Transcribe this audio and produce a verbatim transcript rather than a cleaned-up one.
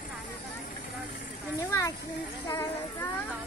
Vieni qua, ci sarà.